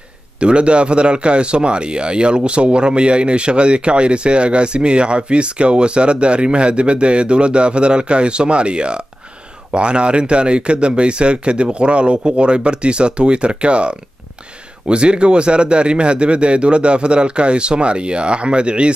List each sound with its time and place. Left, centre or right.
0.4 s speech: right